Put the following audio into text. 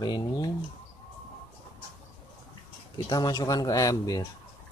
Ini kita masukkan ke ember.